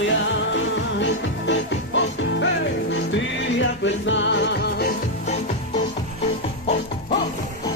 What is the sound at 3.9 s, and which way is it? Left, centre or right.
Music, left.